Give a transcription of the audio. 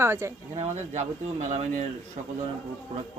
পাওয়া যায়? এখানে আমাদের যাবতীয় মেলামাইনের সকল ধরনের প্রোডাক্ট।